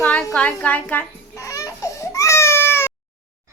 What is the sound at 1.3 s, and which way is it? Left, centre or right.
Baby cry, left.